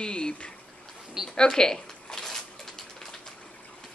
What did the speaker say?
Beep. Okay.